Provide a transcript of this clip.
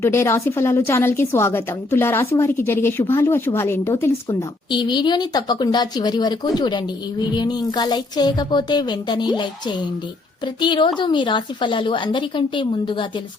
Today రాశి ఫలాలు channel కి స్వాగతం. తులా రాశి వారికి జరిగే శుభాలు అశుభాలు ఏంటో తెలుసుకుందాం. ఈ వీడియోని తప్పకుండా చివరి వరకు చూడండి. ఈ వీడియోని ఇంకా లైక్ చేయకపోతే వెంటనే లైక్ చేయండి. ప్రతిరోజు మీ రాశి ఫలాలు అందరికంటే ముందుగా తెలుసు.